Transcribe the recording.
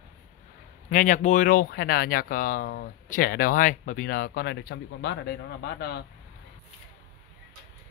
Nghe nhạc bolero hay là nhạc trẻ đều hay, bởi vì là con này được trang bị con bass ở đây, nó là bass.